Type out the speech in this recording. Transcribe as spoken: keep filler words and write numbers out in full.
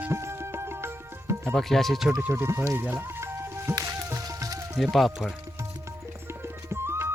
हे बघ, हे असे छोटे छोटे फळ आहे त्याला. हे पहा फळ.